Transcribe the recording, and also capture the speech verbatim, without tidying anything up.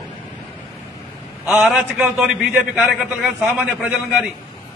ఆ అరాచకాలతోని బీజేపీ కార్యకర్తలు కానీ సామాన్య ప్రజలను కానీ.